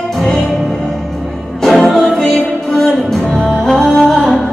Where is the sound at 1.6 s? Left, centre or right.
Centre.